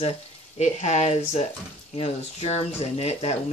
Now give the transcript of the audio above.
It has, you know, those germs in it that will